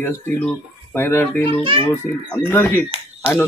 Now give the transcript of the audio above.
ఎస్టీలు, మైనారిటీలు, ఓసీలు అందరికీ ఆయన.